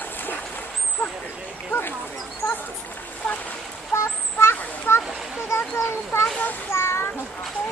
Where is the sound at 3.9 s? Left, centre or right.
Left.